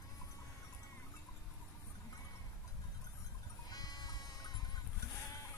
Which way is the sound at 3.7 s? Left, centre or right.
Left.